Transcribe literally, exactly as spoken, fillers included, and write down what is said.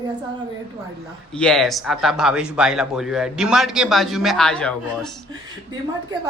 याचा रेट वाढला. येस, आता भावेश बाईला बोलूया. डीमार्ट के बाजू में आ जाओ बॉस. डीमार्ट के.